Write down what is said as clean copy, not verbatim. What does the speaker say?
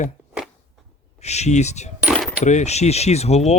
6, 3, 6, 6 голов.